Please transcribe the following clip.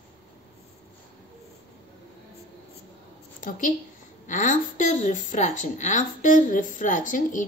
Okay, after refraction it